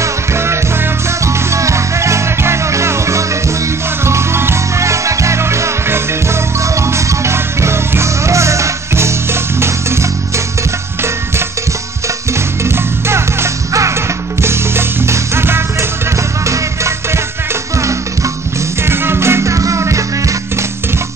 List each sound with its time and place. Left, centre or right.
0.0 s music: right
12.6 s music: right
18.9 s music: right